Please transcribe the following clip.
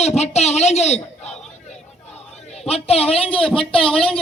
பட்டா வழங்கு, பட்டா வழங்கு, பட்டா வழங்கு.